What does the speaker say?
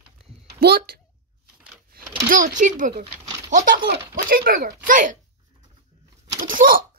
What? You a cheeseburger. Hot dog or cheeseburger? Say it. What the fuck?